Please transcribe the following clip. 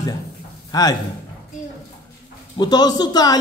هذه متوسطها.